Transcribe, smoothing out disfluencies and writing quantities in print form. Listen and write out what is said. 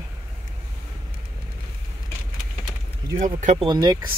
You do have a couple of nicks.